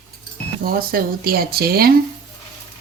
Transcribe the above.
தோசை ஊற்றியாச்சு.